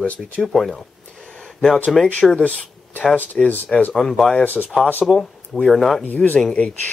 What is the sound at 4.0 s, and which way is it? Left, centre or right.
Speech, centre.